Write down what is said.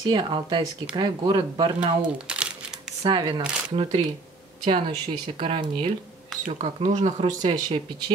Алтайский край, город Барнаул. Савинов. Внутри тянущаяся карамель. Все как нужно. Хрустящее печенье.